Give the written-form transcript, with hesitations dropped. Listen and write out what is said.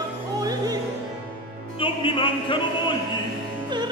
Mogli? Non mi mancano mogli.